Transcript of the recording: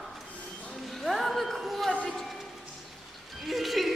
Ангелик ходить.